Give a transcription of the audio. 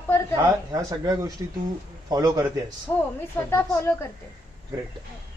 ह्या सगळ्या गोष्टी तू फॉलो करतेस? हो, मी स्वतः फॉलो करते. ग्रेट.